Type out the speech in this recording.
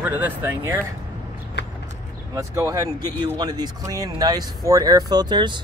Rid of this thing here. Let's go ahead and get you one of these clean, nice Ford air filters.